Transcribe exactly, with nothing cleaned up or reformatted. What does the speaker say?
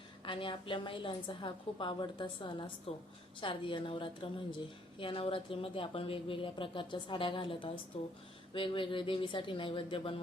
आणि आपल्या महिलांचा हा खूप आवडता सण असतो शारदीय नवरात्र म्हणजे. या नवरात्रीमध्ये आपण वेगवेगळ्या प्रकारच्या साड्या घालत असतो, वेगवेगळे देवीसाठी नैवेद्य बनवत.